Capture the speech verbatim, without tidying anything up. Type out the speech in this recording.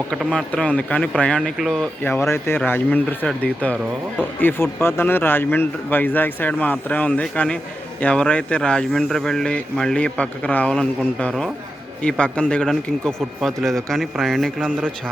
ఒక్కటి మాత్రమే ఉంది. కానీ ప్రయాణికులు ఎవరైతే రాజమండ్రి సైడ్ దిగుతారో ఈ ఫుట్పాత్ అనేది రాజమండ్రి వైజాగ్ సైడ్ మాత్రమే ఉంది. కానీ ఎవరైతే రాజమండ్రి వెళ్ళి మళ్ళీ ఈ పక్కకు రావాలనుకుంటారో ఈ పక్కన దిగడానికి ఇంకో ఫుట్పాత్ లేదు. కానీ ప్రయాణికులందరూ.